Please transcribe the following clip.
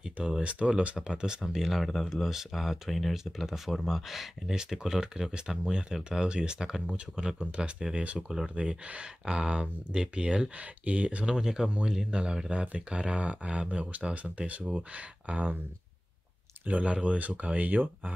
Y todo esto. Los zapatos también, la verdad, los trainers de plataforma en este color creo que están muy acertados y destacan mucho con el contraste de su color de piel. Y es una muñeca muy linda, la verdad, de cara, me gusta bastante lo largo de su cabello.